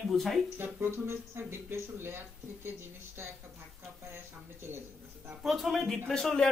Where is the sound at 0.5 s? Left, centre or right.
Right.